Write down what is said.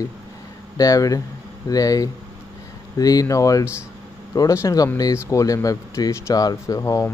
David Ray Reynolds. Production companies Columbia TriStar Home.